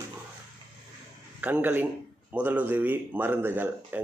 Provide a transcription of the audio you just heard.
கண்களின் முதலுதவி மருந்துகள்.